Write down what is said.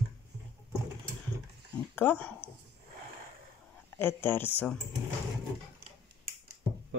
Ecco, e terzo.